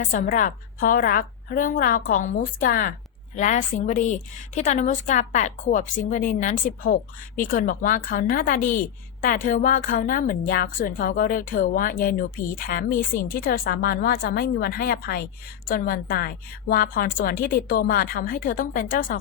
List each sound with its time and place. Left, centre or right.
0.0 s a woman's voice: left